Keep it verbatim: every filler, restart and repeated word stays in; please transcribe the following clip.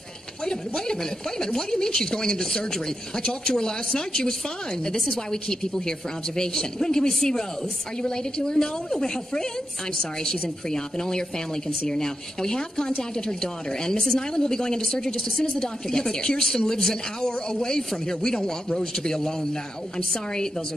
Wait a minute, wait a minute, wait a minute. What do you mean she's going into surgery? I talked to her last night. She was fine. This is why we keep people here for observation. When can we see Rose? Are you related to her? No, we're her friends. I'm sorry, she's in pre-op, and only her family can see her now. Now, we have contacted her daughter, and Missus Nyland will be going into surgery just as soon as the doctor gets Yeah, but here. Kirsten lives an hour away from here. We don't want Rose to be alone now. I'm sorry, those are